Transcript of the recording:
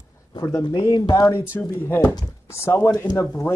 For the main bounty to be hit, someone in the break.